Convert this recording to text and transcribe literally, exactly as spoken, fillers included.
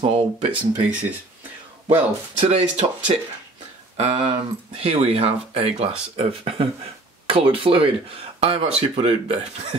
Small bits and pieces. Well, today's top tip. Um, here we have a glass of coloured fluid. I've actually put a,